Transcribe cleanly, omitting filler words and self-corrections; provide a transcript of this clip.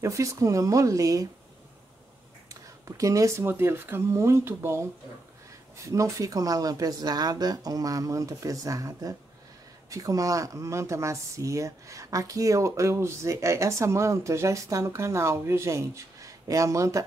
Eu fiz com lã mollet, porque nesse modelo fica muito bom. Não fica uma lã pesada, uma manta pesada. Fica uma manta macia. Aqui eu usei... Essa manta já está no canal, viu, gente? É a manta.